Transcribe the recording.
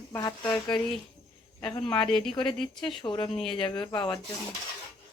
ভাত তরকারি এখন মা রেডি করে দিচ্ছে, সৌরভ নিয়ে যাবে ওর বাবার জন্য।